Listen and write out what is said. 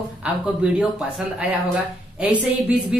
आपको वीडियो पसंद आया होगा। ऐसे ही बीच बीच।